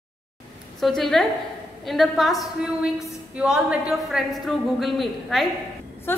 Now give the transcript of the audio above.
So children, in the past few weeks, you all met your friends through Google Meet, right? So